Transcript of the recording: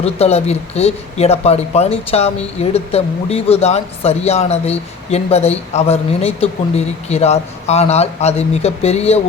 பொறுத்தளவிற்கு எடப்பாடி பழனிசாமி எடுத்த முடிவுதான் சரியானது என்பதை அவர் நினைத்து கொண்டிருக்கிறார். ஆனால் அது மிகப்பெரிய.